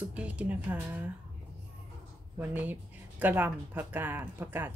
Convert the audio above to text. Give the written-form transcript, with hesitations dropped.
สุกี้กินนะคะ วันนี้กะหล่ำผักกาดผักกาด